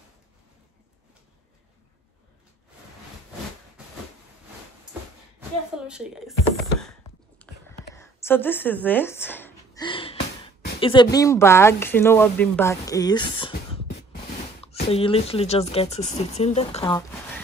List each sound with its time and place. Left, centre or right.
5.9 s speech: centre
7.4 s whispering: centre
7.9 s a sound: centre
10.8 s speech: centre